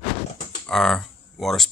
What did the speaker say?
Our water.